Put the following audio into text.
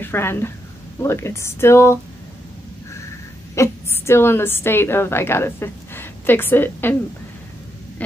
Friend. Look, it's still in the state of I gotta fix it and